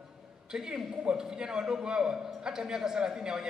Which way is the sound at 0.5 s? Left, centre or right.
Centre.